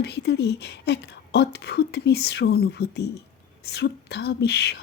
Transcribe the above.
ভিতরে এক অদ্ভুত মিশ্র অনুভূতি, শ্রদ্ধা, বিস্ময়।